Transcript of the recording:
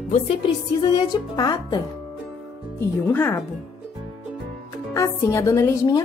Você precisa de pata e um rabo. Assim a Dona Lesminha